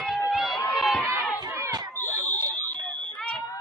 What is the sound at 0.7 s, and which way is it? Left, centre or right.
Run, centre.